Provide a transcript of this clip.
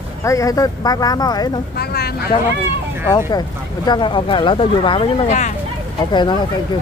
ហើយទៅបើកឡានមកអីហ្នឹង បើកឡានមក ចឹង OK អញ្ចឹង OK ឥឡូវទៅយូរមកវិញហ្នឹង OK ហ្នឹង thank you.